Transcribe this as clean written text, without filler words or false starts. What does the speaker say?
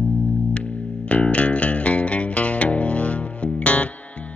(no speech)